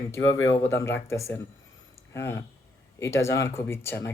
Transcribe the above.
কিভাবে অবদান রাখতেছেন, হ্যাঁ, এটা জানার খুব ইচ্ছা। না।